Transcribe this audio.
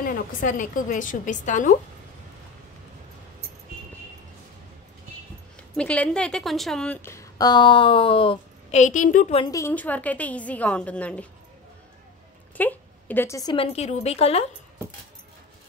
నేను ఒకసారి నెక్ వేసి చూపిస్తాను. మీకు లెంత్ అయితే కొంచెం 18 to 20 inch వరకు అయితే ఈజీగా ఉంటుందండి. ఓకే, ఇది వచ్చేసి మనకి రూబీ కలర్.